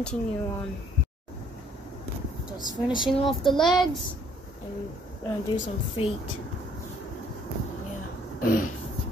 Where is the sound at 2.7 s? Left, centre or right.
Centre.